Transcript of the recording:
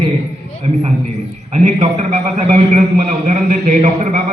मी सांगते. अनेक डॉक्टर बाबासाहेब आंबेडकर तुम्हाला उदाहरण देते. डॉक्टर बाबा.